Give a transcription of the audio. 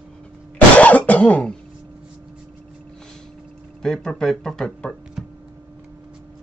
Paper, paper, paper.